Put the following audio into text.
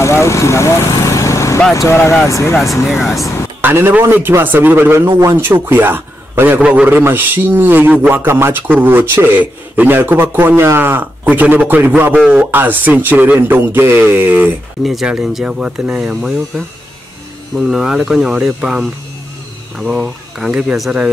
Bagokina bono mbachora gasi, egasi na egasi. Anene bono eki basabire baria bare nogwancha okuya, banyare kobagorera emashini eyio egwaka amache korwa roche, enyare kobakonya goikerania obokoreri bwabo ase enchera ere endonge. Ni echallenge abwate na eyemo yoka, omong'ina oyo are konyora epampu, nabo kanga ebiasara.